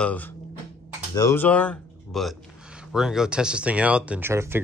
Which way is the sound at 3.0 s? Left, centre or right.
Centre.